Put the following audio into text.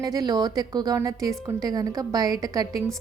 అనేది లోతు ఎక్కువగా ఉన్నది తీసుకుంటే కనుక బయట కటింగ్స్.